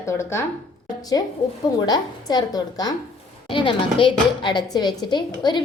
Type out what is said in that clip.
കൊടുക്കാം. കുറച്ച് ഉപ്പും കൂടെ ചേർത്ത് കൊടുക്കാം. ഇനി നമുക്ക് ഇത് അടച്ച് വെച്ചിട്ട് ഒരു